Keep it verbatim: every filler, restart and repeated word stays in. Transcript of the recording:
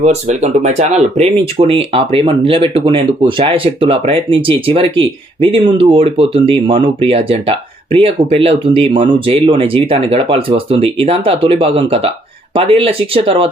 Viewers, welcome to my channel. ప్రేమించుకుని ఆ ప్రేమను నిలబెట్టుకునేందుకు శాయశక్తులా ప్రయత్నించి చివరికి విధి ముందు ఓడిపోతుంది మను ప్రియా జంట. ప్రియకు పెళ్ళవుతుంది, మను జైల్లోనే జీవితాన్ని గడపాల్సి వస్తుంది. ఇదంతా తొలి భాగం కథ. పదేళ్ల శిక్ష తర్వాత.